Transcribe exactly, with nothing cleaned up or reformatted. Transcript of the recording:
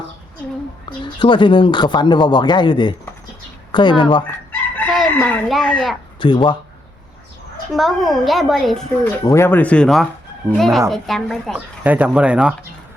คือว่าทีหนึงก็ฝันได้บ่บอกยายอยู่ติเคยแม่นบ่ เคยบอกได้แล้ว ถือบ่ บ่หูยายบ่ได้ซื้อ โอ้ยายบ่ได้ซื้อเนาะอืม ได้ นะครับ จะจำบ่ได้ ยายจำบ่ได้เนาะ